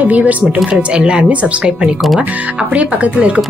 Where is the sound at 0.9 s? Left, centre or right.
Centre.